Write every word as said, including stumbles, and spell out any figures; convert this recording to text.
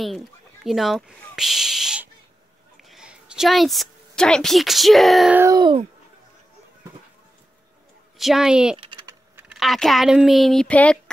You know, psh. Giant, giant Pikachu! Giant Academy Pick.